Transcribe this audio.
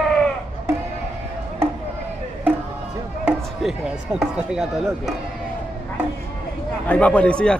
Sí, está el gato loco. Ahí va policía.